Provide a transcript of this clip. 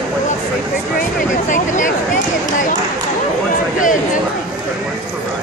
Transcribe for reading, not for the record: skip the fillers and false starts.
Pull up the refrigerator, and it's like the next day, it's like, good.